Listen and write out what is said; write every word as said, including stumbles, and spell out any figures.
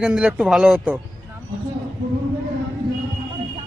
দিলে একটু ভালো হতো।